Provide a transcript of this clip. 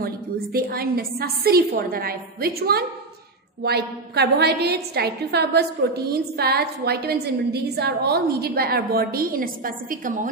Molecules. They are necessary for the life. Which one? White carbohydrates, dietary fibers, proteins, fats, vitamins, and these are all needed by our body in a specific amount.